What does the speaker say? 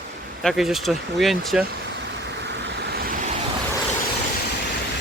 Jakieś jeszcze ujęcie.